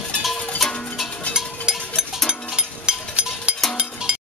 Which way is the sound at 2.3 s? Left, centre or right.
Right.